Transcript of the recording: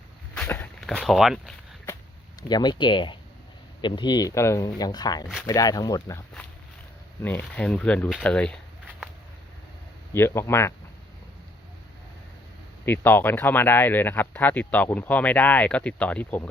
กระท้อน ยังไม่แก่ เต็มที่ก็เลยยังขายไม่ได้ทั้งหมดนะครับ นี่ให้เพื่อนๆดูเตย เยอะมากๆ ติดต่อกันเข้ามาได้เลยนะครับ ถ้าติดต่อคุณพ่อไม่ได้ก็ติดต่อที่ผม